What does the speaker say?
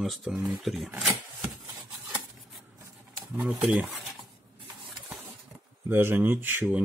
Нас там внутри? Внутри даже ничего.